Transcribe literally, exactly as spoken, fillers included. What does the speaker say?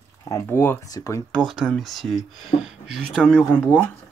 En bois, c'est pas une porte, hein, mais c'est juste un mur en bois.